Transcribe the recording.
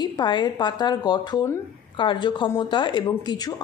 পায়ের পাতার গঠন, কার্যক্ষমতা এবং কিছু।